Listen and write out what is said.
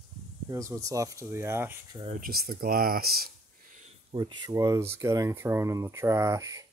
Here's what's left of the ashtray, just the glass, which was getting thrown in the trash.